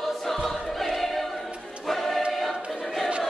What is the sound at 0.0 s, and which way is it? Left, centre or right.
Choir, centre.